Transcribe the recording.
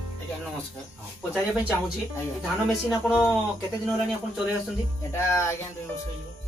ଆଜ୍ଞା ନମସ୍କାର। ପଚାରିବା ପାଇଁ ଚାହୁଁଛି, ଧାନ ମେସିନ୍ ଆପଣ କେତେ ଦିନ ହେଲାଣି ଆପଣ ଚଲେଇ ଆସୁଛନ୍ତି? ଏଟା ଆଜ୍ଞା 2 ବର୍ଷ ହେଇଯିବ।